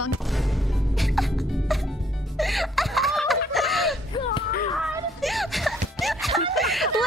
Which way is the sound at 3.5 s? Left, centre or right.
Centre.